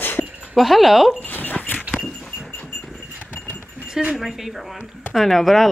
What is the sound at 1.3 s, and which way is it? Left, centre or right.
Speech, left.